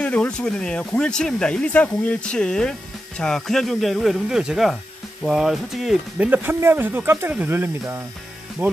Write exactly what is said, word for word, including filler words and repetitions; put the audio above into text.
오늘 출고되네요. 공일칠입니다. 일이사공일칠. 자, 그냥 좋은 게 아니고 여러분들 제가 와 솔직히 맨날 판매하면서도 깜짝 놀랍니다. 뭐.